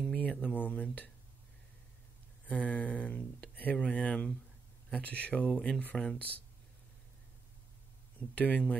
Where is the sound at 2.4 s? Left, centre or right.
Left.